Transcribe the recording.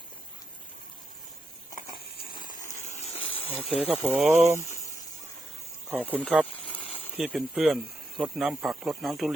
โอเคครับผม ขอบคุณครับ ที่เป็นเพื่อนรดน้ำผักรดน้ำทุเรียน